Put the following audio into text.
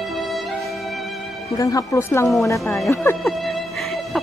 Hanggang haplos lang muna tayo.